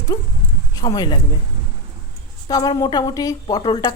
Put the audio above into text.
একটু সময় লাগবে। তো আমার মোটামুটি পটলটা।